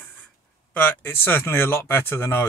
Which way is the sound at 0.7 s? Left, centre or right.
Left.